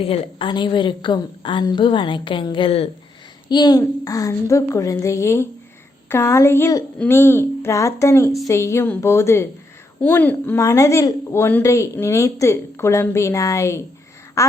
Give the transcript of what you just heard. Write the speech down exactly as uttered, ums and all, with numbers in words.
அனைவருக்கும் அன்பு வணக்கங்கள். என் அன்பு குழந்தையே, காலையில் நீ பிரார்த்தனை செய்யும் போது உன் மனதில் ஒன்றை நினைத்து குழம்பினாய்.